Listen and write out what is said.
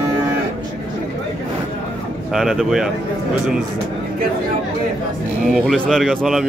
Anada bu ham o'zimizni muxlislarga salom.